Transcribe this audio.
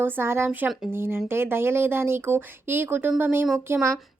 సారాంశం. నేనంటే దయలేదా నీకు? ఈ కుటుంబమే ముఖ్యమా?